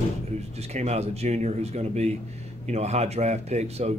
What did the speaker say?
who just came out as a junior, who's going to be, a high draft pick. So